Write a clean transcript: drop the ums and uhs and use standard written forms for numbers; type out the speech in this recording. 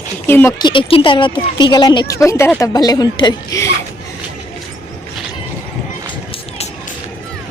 ఇది మొక్కి ఎక్కిన తర్వాత తీగలన్నీ ఎక్కిపోయిన తర్వాత భలే ఉంటుంది.